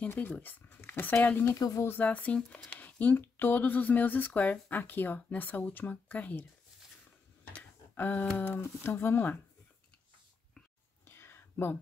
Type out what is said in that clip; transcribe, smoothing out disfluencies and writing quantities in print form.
82. Essa é a linha que eu vou usar, assim, em todos os meus square aqui, ó, nessa última carreira. Então, vamos lá. Bom,